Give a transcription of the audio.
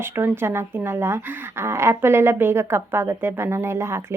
ಅಷ್ಟೊಂದು ಚೆನ್ನಾಗಿ ತಿನ್ನಲ್ಲ. ಆ್ಯಪಲೆಲ್ಲ ಬೇಗ ಕಪ್ಪಾಗುತ್ತೆ, ಬನಾನ ಎಲ್ಲ ಹಾಕಲಿ.